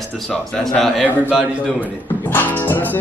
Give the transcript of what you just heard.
That's the sauce. That's how everybody's doing it.